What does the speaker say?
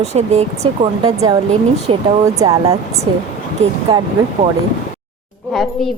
সে দেখছে কোনটা জ্বলেনি, সেটাও জ্বালাচ্ছে, কেক কাটবে পরে। হ্যাপি।